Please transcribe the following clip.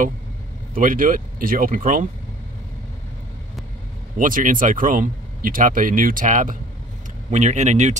The way to do it is you open Chrome. Once you're inside Chrome, you tap a new tab. When you're in a new